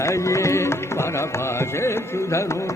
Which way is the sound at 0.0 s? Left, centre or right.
Left.